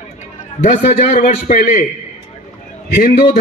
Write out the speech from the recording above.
10,000 वर्ष पहले हिंदू।